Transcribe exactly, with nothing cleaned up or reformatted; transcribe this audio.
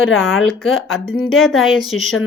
ഒരാൾക്ക് അതിന്റേതായ ശിക്ഷ.